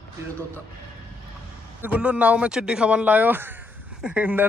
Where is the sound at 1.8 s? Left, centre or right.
Centre.